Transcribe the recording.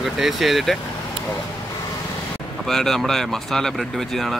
Taste ചെയ്തിട്ട് പോകാം. അപ്പോൾ അതായത് നമ്മുടെ മസാല ബ്രെഡ് വെച്ചാണ്.